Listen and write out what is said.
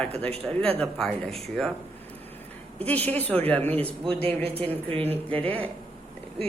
Arkadaşlarıyla da paylaşıyor. Bir de şey soracağım Melis, bu devletin klinikleri.